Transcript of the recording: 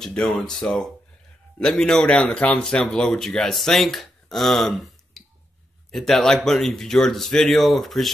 You're doing. So let me know down in the comments down below what you guys think. Hit that like button if you enjoyed this video. Appreciate.